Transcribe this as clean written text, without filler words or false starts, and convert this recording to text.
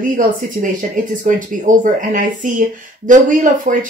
Legal situation, it is going to be over. And I see the Wheel of Fortune.